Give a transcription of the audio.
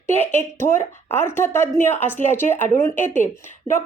ते एक थोर अर्थतज्ज्ञ असल्याचे आढळून येते. डॉ.